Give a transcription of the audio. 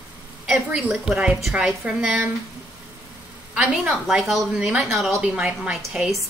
Every liquid I have tried from them, I may not like all of them. They might not all be my taste.